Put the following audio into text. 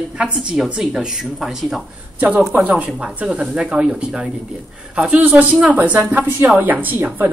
它自己有自己的循环系统，叫做冠状循环。这个可能在高一有提到一点点。好，就是说心脏本身它必须要有氧气、养分。